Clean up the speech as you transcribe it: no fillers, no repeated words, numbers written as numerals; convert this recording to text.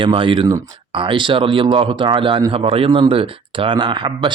മായിരുന്നു. ആയിഷ റളിയല്ലാഹു തആല അൻഹ പറയുന്നുണ്ട്, കാന അഹബ്ബ.